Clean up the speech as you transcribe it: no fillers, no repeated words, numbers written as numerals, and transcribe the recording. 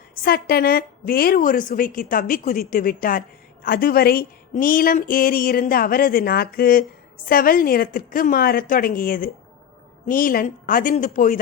சட்டென வேறு ஒரு சுவைக்கு தவ்வி குதித்து விட்டார். அதுவரை நீலம் ஏறியிருந்த அவரது நாக்கு செவல் நிறத்திற்கு மாறத் தொடங்கியது. நீலன் அதிர்ந்து போய்.